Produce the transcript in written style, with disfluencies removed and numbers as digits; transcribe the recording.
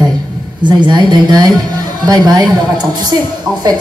Zai zai, dai dai, bye bye. Alors attends, tu sais, en fait,